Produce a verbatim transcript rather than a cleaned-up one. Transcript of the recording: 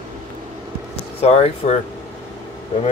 Sorry for